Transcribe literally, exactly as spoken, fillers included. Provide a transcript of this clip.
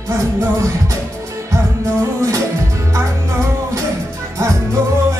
I know, I know, I know, I know.